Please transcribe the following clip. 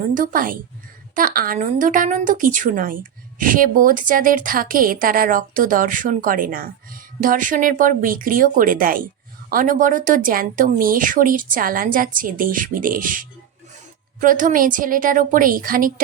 আনন্দ পায়? তা আনন্দ টানন্দ কিছু নয়। সে বোধ যাদের থাকে তারা রক্ত দর্শন করে না, ধর্ষণের পর বিক্রিও করে দেয়। অনবরত জ্যান্ত মেয়ে শরীর চালান যাচ্ছে দেশ বিদেশ। প্রথমে ছেলেটার ওপরেই খানিকটা।